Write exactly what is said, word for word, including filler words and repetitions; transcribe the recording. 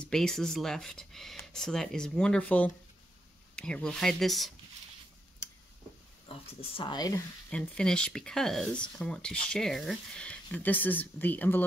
Bases left. So that is wonderful. Here, we'll hide this off to the side and finish because I want to share that this is the envelope.